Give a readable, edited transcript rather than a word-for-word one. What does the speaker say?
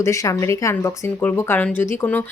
ওদের সামনে রেখে আনবক্সিং করব, কারণ যদি কোনো